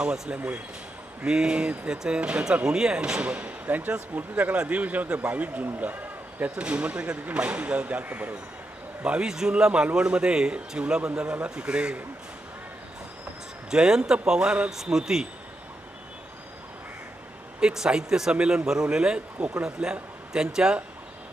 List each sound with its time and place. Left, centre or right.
0.0 s a man's voice: centre
9.0 s a man's voice: centre
13.7 s a man's voice: centre
17.6 s a man's voice: centre